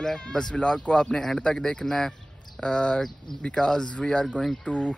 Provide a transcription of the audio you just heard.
बस व्लॉग को आपने एंड तक देखना है because we are going to.